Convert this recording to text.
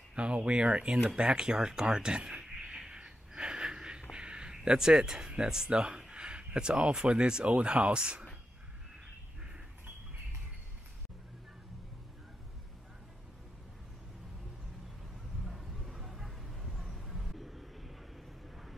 Now we are in the backyard garden. That's it. That's all for this old house.